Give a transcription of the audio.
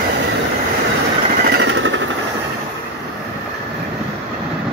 (no speech)